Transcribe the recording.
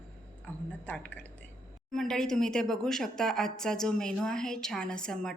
अहोंना ताट करते. मंडळी, तुम्ही इथे बघू शकता आजचा जो मेनू आहे, छान असं.